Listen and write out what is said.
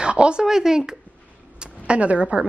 Also, I think another apartment.